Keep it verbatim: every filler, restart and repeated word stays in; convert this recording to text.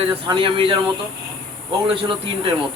সানিয়া মির্জার মতো, ওগুলো ছিল তিনটের মতো।